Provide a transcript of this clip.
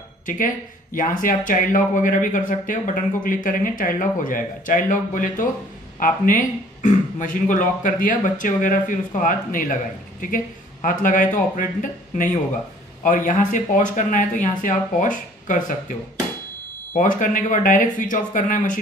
ठीक है। यहाँ से आप चाइल्ड लॉक वगैरह भी कर सकते हो, बटन को क्लिक करेंगे चाइल्ड लॉक हो जाएगा। चाइल्ड लॉक बोले तो आपने मशीन को लॉक कर दिया, बच्चे वगैरह फिर उसको हाथ नहीं लगाएंगे, ठीक है। हाथ लगाए तो ऑपरेट नहीं होगा। और यहाँ से पॉश करना है तो यहाँ से आप पॉश कर सकते हो। पॉश करने के बाद direct switch off करना है मशीन।